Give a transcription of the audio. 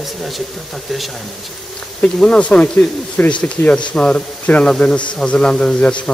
Gerçekten takdire şayan bence. Peki bundan sonraki süreçteki yarışmalar, planladığınız, hazırlandığınız yarışmalar.